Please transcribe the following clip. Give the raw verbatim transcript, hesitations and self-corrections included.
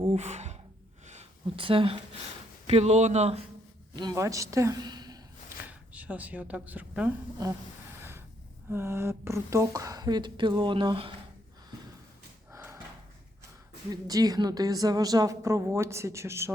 Уф. Оце пілона. Бачите? Зараз я отак зроблю. О. Е, Пруток від пілона. Відігнутий, заважав проводці чи що.